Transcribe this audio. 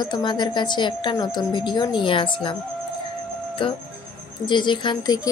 তোমাদের কাছে একটা নতুন ভিডিও নিয়ে আসলাম। তো যে যেখান থেকে।